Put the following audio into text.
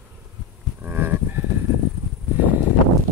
Alright.